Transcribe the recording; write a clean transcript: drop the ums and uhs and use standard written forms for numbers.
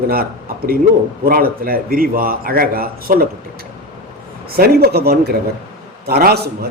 அப்படின்னு புராணத்துல விரிவா அழகா சொல்லப்பட்டிருக்கு. சனி பகவான்கிறவர் தராசு மாதிரி.